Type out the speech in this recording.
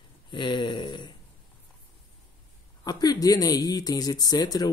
A perder, né, itens, etc.